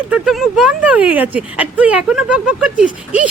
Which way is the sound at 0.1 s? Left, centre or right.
Centre.